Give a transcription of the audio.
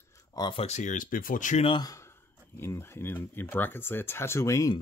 All right, folks, here is Bib Fortuna in brackets there, Tatooine.